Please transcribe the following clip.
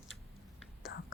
Так.